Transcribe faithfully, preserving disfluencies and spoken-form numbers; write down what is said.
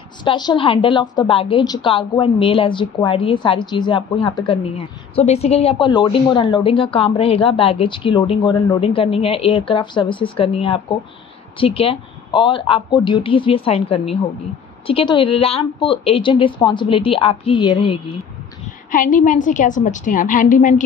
Special handle of the baggage, cargo and mail as required, ये सारी चीज़ें आपको यहाँ पे करनी है। सो बेसिकली आपका लोडिंग और अनलोडिंग का काम रहेगा, बैगेज की लोडिंग और अनलोडिंग करनी है, एयरक्राफ्ट सर्विसेज करनी है आपको, ठीक है, और आपको ड्यूटीज़ भी असाइन करनी होगी, ठीक है। तो ramp agent responsibility आपकी ये रहेगी। हैंडीमैन से क्या समझते हैं आप? हैंडीमैन की।